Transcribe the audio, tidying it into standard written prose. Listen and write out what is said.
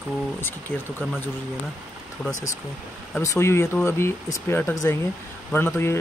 इसकी केयर तो करना ज़रूरी है ना। थोड़ा सा इसको अभी सोई हुई है तो अभी इस पर अटक जाएंगे, वरना तो ये।